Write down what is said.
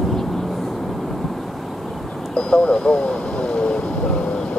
352栋是。